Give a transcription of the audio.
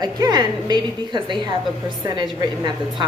Again, maybe because they have a percentage written at the top.